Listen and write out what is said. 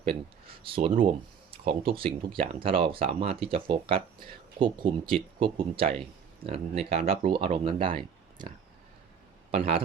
เป็นศูนย์รวมของทุกสิ่งทุกอย่าง ถ้าเราสามารถที่จะโฟกัสควบคุมจิตควบคุมใจนะในการรับรู้อารมณ์นั้นได้นะ ปัญหา